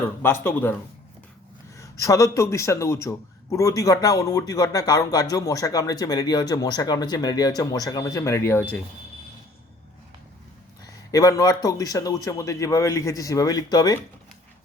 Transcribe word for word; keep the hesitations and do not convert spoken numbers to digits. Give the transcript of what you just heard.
বাস্তব উদাহরণ। সদর্থক দৃষ্টান্ত গুচ্ছ, পূর্ববর্তী ঘটনা, অনুবর্তী ঘটনা, কারণ, কার্য। মশা কামড়েছে, ম্যালেরিয়া হয়েছে, মশা কামড়েছে, ম্যালেরিয়া হয়েছে, মশা কামড়েছে, ম্যালেরিয়া হয়েছে। এবার নঞর্থক দৃষ্টান্ত গুচ্ছের মধ্যে যেভাবে লিখেছি সেভাবে লিখতে হবে।